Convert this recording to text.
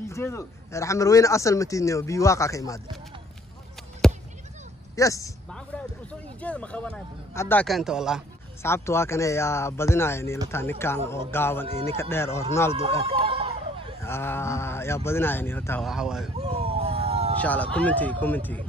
Reer Xamarweyne asal ma tiidniyo, biyo waaqa ka imaada. Yes, haddaa keenta wallah. Asxaabta waa kane, yaa badinaya niilataa, ninkan oo gaaban iyo ninka dheer oo Ronaldo eg yaa badinaya niilataa? Waxa waaye, insha Allah, commentiga.